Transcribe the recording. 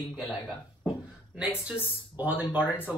कहलाएगा। Next is बहुत important सा।